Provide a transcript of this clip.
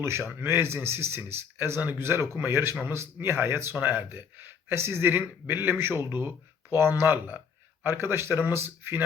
Oluşan Müezzin Sizsiniz Ezanı Güzel Okuma yarışmamız nihayet sona erdi. Ve sizlerin belirlemiş olduğu puanlarla arkadaşlarımız final